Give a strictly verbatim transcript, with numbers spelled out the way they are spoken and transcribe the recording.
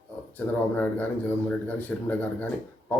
చంద్రబాబు నాయుడు కానీ, జగన్మోహన్ రెడ్డి కానీ, షర్మిల గారు కానీ. పవన్.